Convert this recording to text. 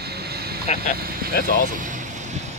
That's awesome.